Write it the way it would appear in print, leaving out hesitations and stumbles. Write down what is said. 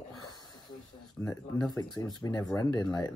Nothing seems to be never ending lately.